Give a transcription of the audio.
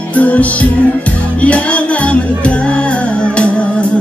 To shim ïa nga mynta.